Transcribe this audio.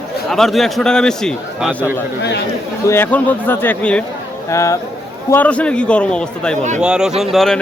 আবার 200-100 টাকা বেশি। মাশাআল্লাহ। তো এখন বলতে চাচ্ছি এক মিনিট, কুয়া রসুনের কি গরম অবস্থা তাই বলেন? কুয়া রসুন ধরেন।